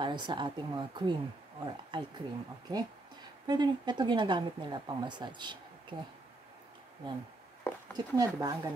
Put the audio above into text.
Para sa ating mga cream or eye cream, okay? Pwede, ito ginagamit nila pang massage, okay? Yan. Cute niya, diba? Ang ganda.